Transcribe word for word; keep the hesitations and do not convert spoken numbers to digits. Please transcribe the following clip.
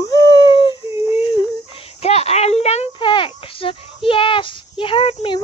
The Olympics! Yes, you heard me.